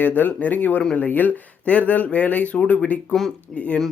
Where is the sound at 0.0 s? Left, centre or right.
Left.